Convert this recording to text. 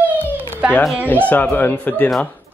Yeah, in Surbiton for dinner.